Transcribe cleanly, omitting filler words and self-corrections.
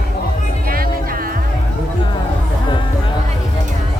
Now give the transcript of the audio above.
ย่างไหมจ๊ะ